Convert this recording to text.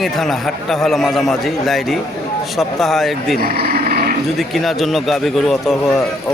থানা, হাটটা হলো মাঝামাঝি লাইরি। সপ্তাহে একদিন যদি কেনার জন্য গাভী গরু অথবা।